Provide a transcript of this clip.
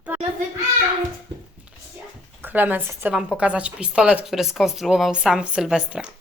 Nowy pistolet. Klemens chce Wam pokazać pistolet, który skonstruował sam w Sylwestra.